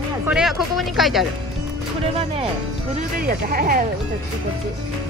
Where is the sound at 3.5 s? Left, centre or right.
Right.